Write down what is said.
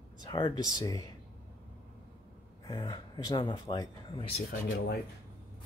It's hard to see. Yeah, there's not enough light. Let me see if I can get a light.